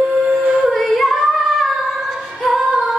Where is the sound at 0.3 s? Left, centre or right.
Right.